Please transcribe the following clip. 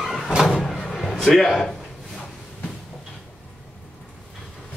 So yeah.